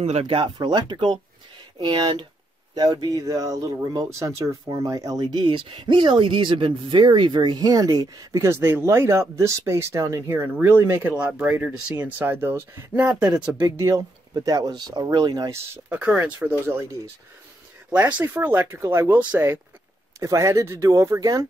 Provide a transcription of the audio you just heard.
That I've got for electrical, and that would be the little remote sensor for my LEDs. And these LEDs have been very, very handy because they light up this space down in here and really make it a lot brighter to see inside those. Not that it's a big deal, but that was a really nice occurrence for those LEDs. Lastly, for electrical, I will say, if I had it to do over again,